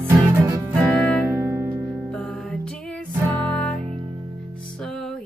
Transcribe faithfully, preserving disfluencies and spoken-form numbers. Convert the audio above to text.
Sleeping failed by design. Slow.